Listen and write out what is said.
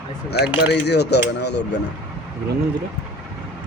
একবার ইজি হতে হবে, না হলে উঠবে না। ঘুরান দুটো।